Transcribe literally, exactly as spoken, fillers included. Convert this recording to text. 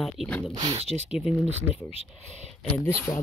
Not eating them. He is just giving them the sniffers. And this frog.